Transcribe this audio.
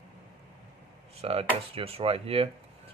So I just use right here.